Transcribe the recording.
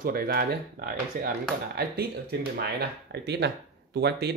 Chuột này ra nhé. Đấy, em sẽ ấn gọi là active ở trên cái máy này, active này, to active.